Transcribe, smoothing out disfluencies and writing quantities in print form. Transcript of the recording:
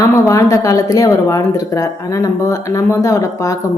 வாழ்ந்த காலத்திலே அவர் வாழ்ந்திருக்கிறார். ஆனால் நம்ம வந்து அவரை பார்க்க.